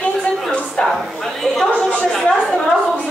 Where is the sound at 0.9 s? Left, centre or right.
Centre.